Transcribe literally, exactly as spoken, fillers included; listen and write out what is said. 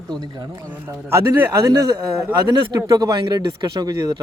തോന്നിക്കാണും, അതുകൊണ്ട് അവർ അതിന്റെ അതിന്റെ ഏഹ്, അതിന്റെ സ്ക്രിപ്റ്റൊക്കെ ഭയങ്കര ഡിസ്കഷൻ ഒക്കെ ചെയ്തിട്ടാണ്.